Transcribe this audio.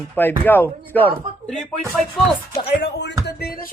5, ikaw, score. 3.5, boss. Nakailang ulit na din na siya.